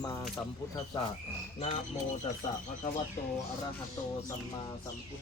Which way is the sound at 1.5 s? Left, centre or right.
Centre.